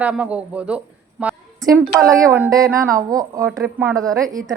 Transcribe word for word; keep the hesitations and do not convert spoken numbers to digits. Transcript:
ಆರಾಮಾಗಿ ಹೋಗ್ಬೋದು. ಸಿಂಪಲಾಗಿ ಒನ್ ಡೇನ ನಾವು ಟ್ರಿಪ್ ಮಾಡೋದಾದ್ರೆ ಈ ಥರ.